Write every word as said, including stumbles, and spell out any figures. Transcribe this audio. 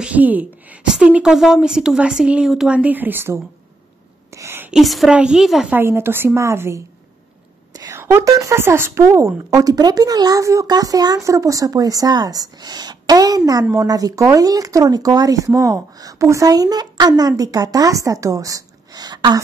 Στην οικοδόμηση του βασιλείου του Αντίχριστου. Η σφραγίδα θα είναι το σημάδι. Όταν θα σας πούν ότι πρέπει να λάβει ο κάθε άνθρωπος από εσάς έναν μοναδικό ηλεκτρονικό αριθμό που θα είναι αναντικατάστατος,